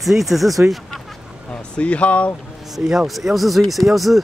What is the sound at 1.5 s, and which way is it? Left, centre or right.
Speech, left.